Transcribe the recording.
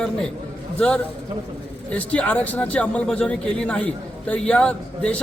सरकारने जर ST आरक्षणाची अंमलबजावणी केली नाही तर या देशात.